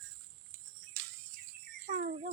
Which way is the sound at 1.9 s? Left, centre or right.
Right.